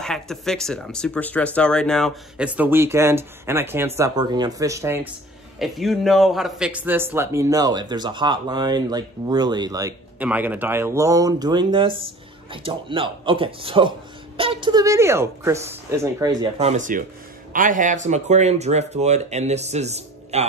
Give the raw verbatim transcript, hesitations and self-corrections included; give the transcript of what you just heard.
Heck to fix it. I'm super stressed out right now. It's the weekend and I can't stop working on fish tanks. If you know how to fix this, let me know. If there's a hotline, like really, like, am I gonna die alone doing this? I don't know. Okay, so back to the video. Chris isn't crazy, I promise you. I have some aquarium driftwood, and this is uh,